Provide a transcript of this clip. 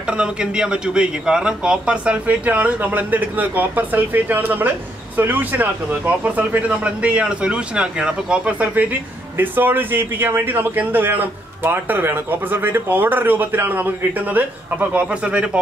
നമുക്ക് എന്ത് ചെയ്യാൻ പറ്റും? ഉപയോഗിക്കും. കാരണം കോപ്പർ സൾഫേറ്റ് ആണ് നമ്മൾ എന്തെടുക്കുന്നത്? കോപ്പർ സൾഫേറ്റ് ആണ് നമ്മൾ സൊല്യൂഷൻ ആക്കുന്നത്. കോപ്പർ സൾഫേറ്റ് നമ്മൾ എന്ത് ചെയ്യാണ്? സൊല്യൂഷൻ ആക്കുകയാണ്. അപ്പൊ copper sulphate dissolve ചെയ്യിപ്പിക്കാൻ വേണ്ടി നമുക്ക് എന്ത് വേണം? വാട്ടർ വേണം. Copper sulphate powder രൂപത്തിലാണ് നമുക്ക് കിട്ടുന്നത്. അപ്പൊ കോപ്പർ സൾഫേറ്റ്